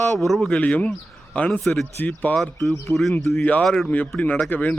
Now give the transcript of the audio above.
உறவுகளையும் அனுசரித்து பார்த்து புரிந்து யாரிடம் எப்படி நடக்க வேண்டும்.